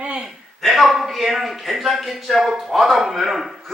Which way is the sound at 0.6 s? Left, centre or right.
Centre.